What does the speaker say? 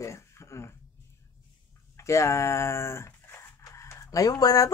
Kaya, ngayon ba na